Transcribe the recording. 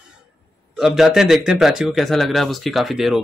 तो अब जाते हैं, देखते हैं प्राची को कैसा लग रहा है। अब उसकी काफ़ी देर हो।